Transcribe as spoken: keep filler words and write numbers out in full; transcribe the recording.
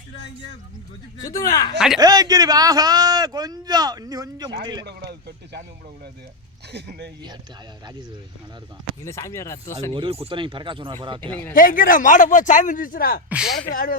சுத்துடா. ஏய் கிரி, ஆஹா, கொஞ்சம் இன்னும் கொஞ்சம் முடியல. கும்பிடக்கூடாது, தொட்டு சாமி கும்பிடக்கூடாது. அடுத்து ஆ, ராஜேஷ் நல்லா இருக்கும். இந்த சாமியார் ரத்தம். அது ஒரு ஒரு குத்தனை பிறக்கா சொன்னார் பரவாயில்ல. ஏய், மாடை போ, சாமி இருந்துச்சுடா. உலகத்துல ஆடு.